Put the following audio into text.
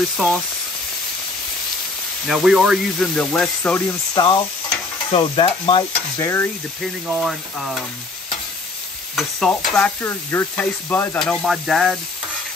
Sauce. Now we are using the less sodium style, so that might vary depending on the salt factor, your taste buds. I know my dad